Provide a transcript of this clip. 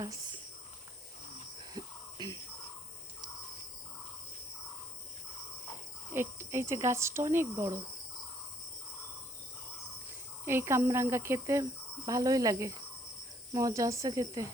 এই যে গাছটা অনেক বড়। এই কামরাঙ্গা খেতে ভালোই লাগে, মজা আছে খেতে।